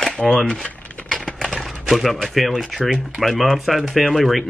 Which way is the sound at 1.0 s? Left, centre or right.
Centre.